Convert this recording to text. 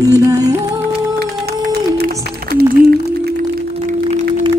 I always do.